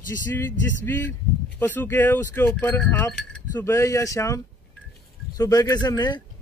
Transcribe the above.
जिस भी पशु के है उसके ऊपर आप सुबह या शाम, सुबह के समय।